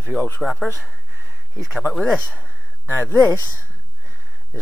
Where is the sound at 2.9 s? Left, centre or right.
Left.